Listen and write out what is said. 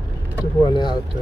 Tuhuoneauto.